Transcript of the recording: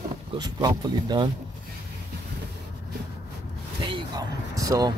It was properly done. There you go. So